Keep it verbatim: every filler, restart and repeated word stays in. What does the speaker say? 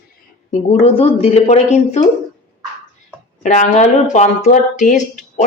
গুঁড়ো দুধ দিলে পরে কিন্তু রাঙা আলুর পান্তুয়ার টেস্ট।